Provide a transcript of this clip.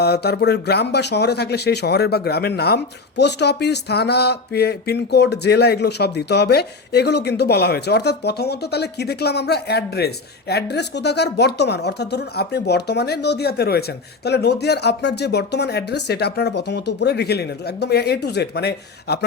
তারপরে গ্রাম বা শহরে থাকলে সেই শহরের বা গ্রামের নাম, পোস্ট অফিস, থানা, পিনকোড, জেলা, এগুলো সব দিতে হবে। এগুলো কিন্তু বলা হয়েছে। অর্থাৎ প্রথমত তাহলে কি দেখলাম আমরা? অ্যাড্রেস। অ্যাড্রেস কোথাকার? বর্তমান। অর্থাৎ ধরুন আপনি বর্তমানে নদিয়াতে রয়েছেন, তাহলে নদিয়ার আপনার যে বর্তমান অ্যাড্রেস সেটা আপনারা প্রথমত উপরে লিখে নিলেন, একদম A to Z, মানে আপনার।